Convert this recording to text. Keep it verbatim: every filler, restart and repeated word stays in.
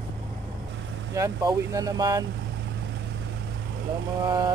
Yan, pauwi na naman. Walang mga